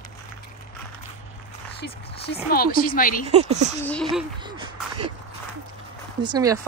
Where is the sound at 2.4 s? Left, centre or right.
Left.